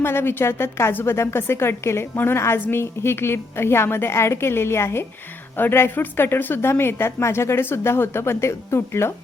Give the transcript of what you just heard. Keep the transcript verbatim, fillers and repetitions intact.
मला विचारतात काजू बदाम कसे कट केले, म्हणून आज मी ही क्लिप ह्यामध्ये ॲड केलेली आहे. ड्रायफ्रूट्स कटरसुद्धा मिळतात, माझ्याकडे सुद्धा होतं पण ते तुटलं.